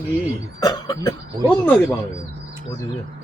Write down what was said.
겁나게 많아요. 어디?